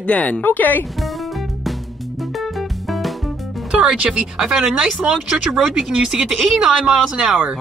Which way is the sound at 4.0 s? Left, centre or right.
Right.